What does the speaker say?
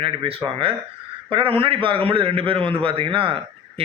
பின்னாடி பேசுவாங்க. பட் ஆனால் முன்னாடி பார்க்கும்பொழுது ரெண்டு பேரும் வந்து பார்த்தீங்கன்னா.